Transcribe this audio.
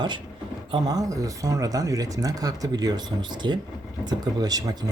Ama sonradan üretimden kalktı biliyorsunuz ki. Tıpkı bulaşık makinesi.